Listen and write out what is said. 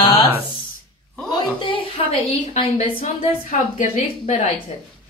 Das. Heute habe ich ein besonderes Hauptgericht bereitet.